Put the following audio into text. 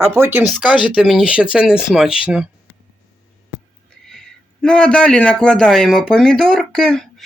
А потім скажете мені, що це не смачно. Ну, а далі накладаємо помідорки.